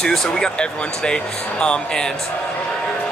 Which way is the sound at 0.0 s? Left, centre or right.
Centre.